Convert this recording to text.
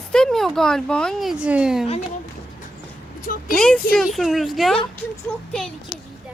İstemiyor galiba anneciğim. Anne bu çok Ne istiyorsun Rüzgar? Yaptım, çok tehlikeliydi.